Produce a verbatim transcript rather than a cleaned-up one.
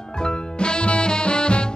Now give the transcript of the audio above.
(no speech)